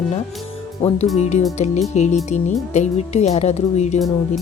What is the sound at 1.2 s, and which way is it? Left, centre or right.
Speech, left.